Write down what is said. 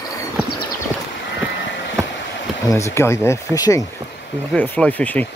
And there's a guy there fishing, with a bit of fly fishing.